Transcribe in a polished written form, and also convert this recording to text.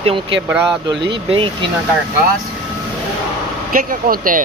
Tem um quebrado ali, bem aqui na carcaça. O que que acontece?